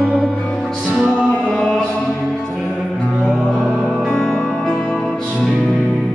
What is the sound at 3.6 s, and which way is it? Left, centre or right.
Music, centre.